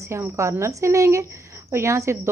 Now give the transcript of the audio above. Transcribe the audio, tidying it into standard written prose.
से हम कॉर्नर से लेंगे और यहाँ से।